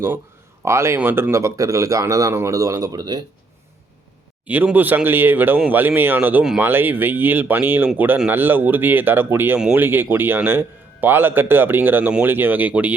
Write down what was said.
ஆலயம் வந்திருந்த பக்தர்களுக்கு அன்னதானமானது வழங்கப்படுது. இரும்பு சங்கிலியை விடவும் வலிமையானதும் மழை, வெயில், பனியிலும் கூட நல்ல உறுதியை தரக்கூடிய மூலிகை கொடியான பாலக்கட்டு அப்படிங்கிற அந்த மூலிகை வகை கொடியை.